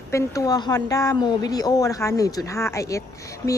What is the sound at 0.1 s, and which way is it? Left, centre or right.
A woman's voice, centre.